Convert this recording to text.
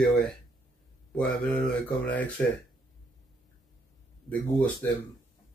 Where, boy, I don't know, it come like say the ghost them.